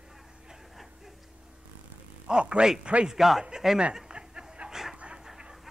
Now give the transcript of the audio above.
Oh, great. Praise God. Amen.